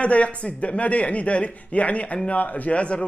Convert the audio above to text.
ماذا يعني ذلك؟ يعني أن جهاز.